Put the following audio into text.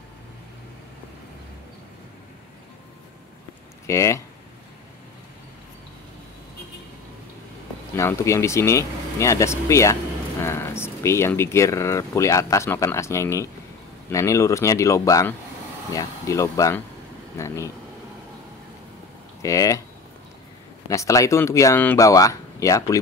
Oke. Nah, untuk yang di sini ini ada sepi ya. Nah, sepi yang di gear puli atas noken asnya ini. Nah, ini lurusnya di lubang ya, di lubang. Nah, ini. Oke. Nah, setelah itu untuk yang bawah ya, puli